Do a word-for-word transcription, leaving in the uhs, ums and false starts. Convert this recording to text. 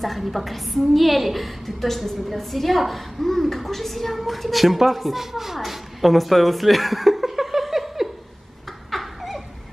Они покраснели. Ты точно смотрел сериал. М-м, какой же сериал мог тебя Чем пахнет? Он оставил след.